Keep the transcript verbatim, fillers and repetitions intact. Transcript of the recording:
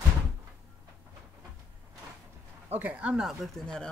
Okay, I'm not lifting that up.